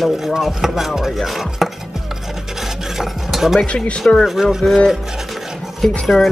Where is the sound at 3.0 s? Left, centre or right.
Centre.